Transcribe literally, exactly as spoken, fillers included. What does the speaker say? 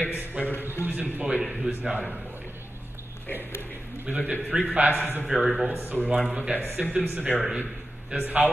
Whether who's employed and who is not employed. We looked at three classes of variables, so we wanted to look at symptom severity. Does how